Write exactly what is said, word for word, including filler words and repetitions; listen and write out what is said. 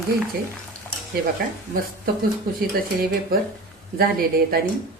घ्यायचे. हे बघा, मस्त खुसखुशीत असे हे वेफर झालेले आहेत आणि.